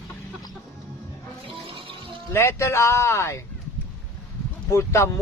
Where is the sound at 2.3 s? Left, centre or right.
Left.